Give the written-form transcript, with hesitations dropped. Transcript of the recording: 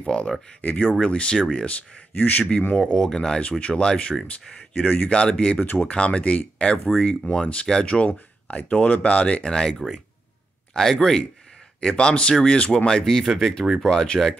Father, if you're really serious, you should be more organized with your live streams. You know, you got to be able to accommodate everyone's schedule. I thought about it and I agree. I agree. If I'm serious with my V for Victory project,